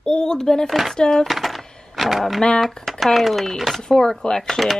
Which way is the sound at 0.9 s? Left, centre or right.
Left.